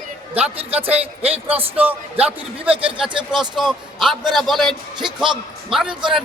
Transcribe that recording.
জাতির কাছে এই প্রশ্ন, জাতির বিবেকের কাছে প্রশ্ন, আপনারা বলেন শিক্ষক মানুষ করার।